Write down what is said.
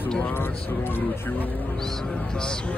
Suwak, którą wrócił.